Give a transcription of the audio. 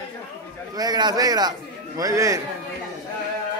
Suegra, suegra. Muy bien.